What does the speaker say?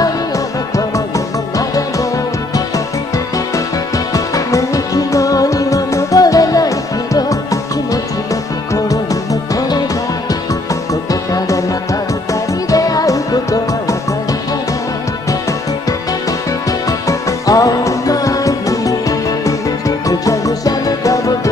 にあの頃のままでも、もう昨日には戻れないけど、気持ちも心に残れば、どこかでまた二人で会うことがわかるから。 On my knees.